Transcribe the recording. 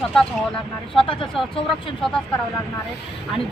स्वतःच व्हावं लागणार आहे, स्वतःचं संरक्षण स्वतःच करावं लागणार आहे आणि.